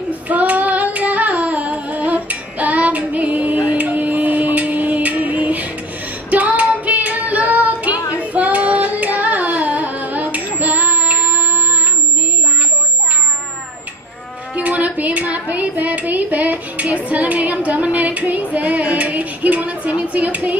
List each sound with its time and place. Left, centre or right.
0.1 s child singing: right
10.6 s music: right
14.5 s a sound: right